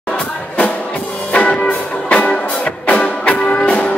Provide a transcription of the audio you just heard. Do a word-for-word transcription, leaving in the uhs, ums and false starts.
(no speech)